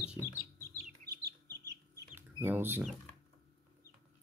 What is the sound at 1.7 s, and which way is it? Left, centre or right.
Chicken, centre.